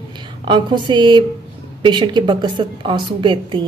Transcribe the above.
आंखों से पेशेंट के बकसरत आंसू बहते।